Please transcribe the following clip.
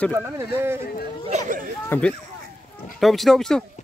Thangphin. Tau bichi, tau bichi.